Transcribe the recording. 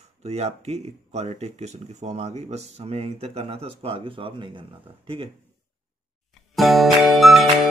तो ये आपकी क्वाड्रेटिक इक्वेशन की फॉर्म आ गई। बस हमें यहीं तक करना था, उसको आगे सॉल्व नहीं करना था, ठीक है।